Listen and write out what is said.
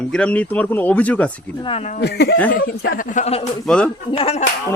গ্রাম নিয়ে তোমার কোনো অভিযোগ আছে কিনা? না না। বলো। না না। কোনো।